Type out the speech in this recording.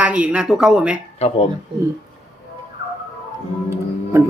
างอีกนะตัวเก่าไหม ครับผม มัน